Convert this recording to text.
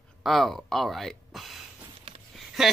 Oh, alright.